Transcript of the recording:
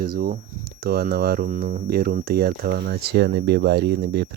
જુઓ તો આ નવા રૂમનું બે રૂમ તૈયાર થવાના છે અને બે બારી અને બે.